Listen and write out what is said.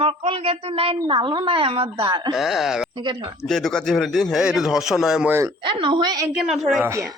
কলগেটো নাই, নালো নাই আমাৰ দাৰ। এনেকে ধৰ। এতিয়া এইটো কাটি পেলাই দিম। সেই এইটো ধৰচ নাই মই। এ নহয়, এনেকে নধৰে এতিয়া।